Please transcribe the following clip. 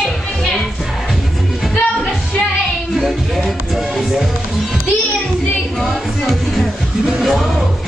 Don't shame. The.